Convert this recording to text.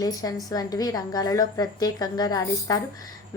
Relations వంటివి రంగాలలో ప్రత్యేకంగా రాణిస్తారు.